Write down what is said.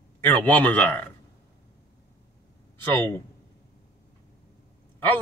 In a woman's eyes. So, I